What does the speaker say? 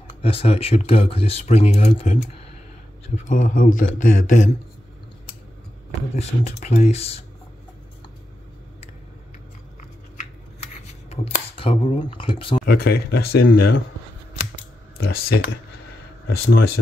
That's how it should go because it's springing open. So if I hold that there, then put this into place, put this cover on, clips on. Okay, that's in now. That's it. That's nice.